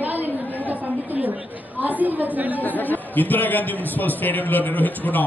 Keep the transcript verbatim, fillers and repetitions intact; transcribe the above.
చేయాలని వేద పండితులు ఆశీర్వచనం చేశారు. ఇందిరాగాంధీ మున్సిపల్ స్టేడియంలో నిర్వహించుకున్నాం.